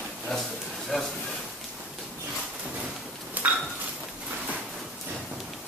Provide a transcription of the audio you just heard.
Just a bit, just a bit.